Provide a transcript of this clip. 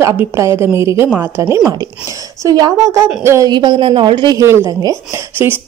ಅಭಿಪ್ರಾಯದ ಮೇರೆಗೆ ಮಾತ್ರನೇ ಮಾಡಿ. ಸೊ ಯಾವಾಗ ಇವಾಗ ನಾನು ಆಲ್ರೆಡಿ ಹೇಳ್ದಂಗೆ, ಸೊ ಇಷ್ಟು.